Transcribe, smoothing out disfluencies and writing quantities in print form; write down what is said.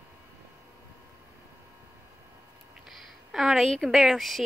Oh no, you can barely see